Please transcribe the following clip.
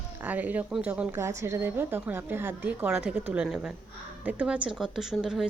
আর এরকম যখন গা ছেড়ে দেবে তখন আপনি হাত দিয়ে কড়া থেকে তুলে নেবেন। দেখতে পাচ্ছেন কত সুন্দর হয়ে।